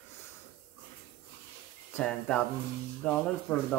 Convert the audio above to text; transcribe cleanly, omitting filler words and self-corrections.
$10,000 for the